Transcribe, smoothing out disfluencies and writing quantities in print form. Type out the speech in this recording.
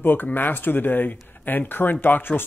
Book Master the Day and current doctoral